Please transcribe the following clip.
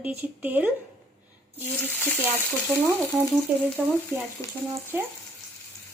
দিয়েছি তেল, দিয়ে দিচ্ছি পেঁয়াজ কুচোনো। এখানে 2 টেবিল চামচ পেঁয়াজ কুচোনো আছে।